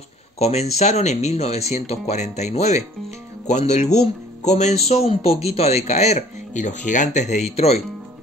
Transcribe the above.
Comenzaron en 1949, cuando el boom comenzó un poquito a decaer y los Gigantes de Detroit.